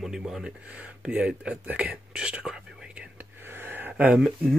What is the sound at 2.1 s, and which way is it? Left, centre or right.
Whispering, centre.